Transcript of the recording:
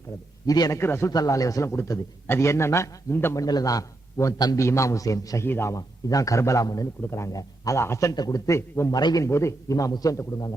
இது எனக்கு ரசூல் ஸல்லல்லாஹு அலைஹி வஸல்லம் கொடுத்தது. அது என்னன்னா, இந்த மண்ணுல தான் உன் தம்பி இமாம் ஹுசேன் ஷஹீதாவான், இதுதான் கர்பலா மண்ணுன்னு கொடுக்குறாங்க. அதை ஹசன்ட்ட கொடுத்து உன் மறைவின் போது இமாம் ஹுசேன்ட்ட கொடுங்க.